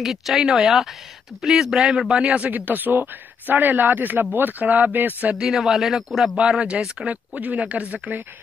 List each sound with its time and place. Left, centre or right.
0.0 s a man's voice: centre; by 2.5 s right
2.5 s a man's voice: right
5.5 s speech: centre
6.6 s a man's voice: centre
7.1 s a man's voice: right